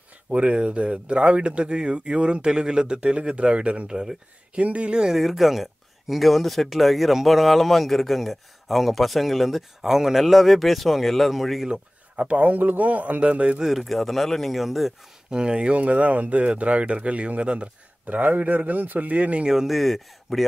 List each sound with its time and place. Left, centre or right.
0.3 s speech: right
5.1 s speech: centre
11.7 s speech: right
13.6 s speech: centre
15.3 s speech: right
15.7 s speech: right
18.0 s a man's voice: right
19.4 s speech: centre
19.8 s speech: centre